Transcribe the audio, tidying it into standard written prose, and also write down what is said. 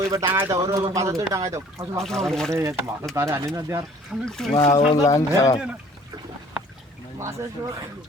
এবার ডাঙায় দাও, ওর বাজার ধরে ডাঙায় দাও। মাছের ধারে আনি না দেওয়ার। না, ও লাইন খারাপ।